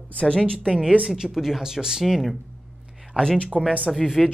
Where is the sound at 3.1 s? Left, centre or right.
Right.